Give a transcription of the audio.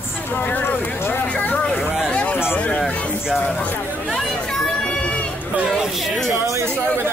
All right, we got it. Charlie, start with.